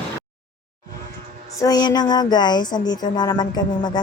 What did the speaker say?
So ayan na nga guys, andito na naman kaming mag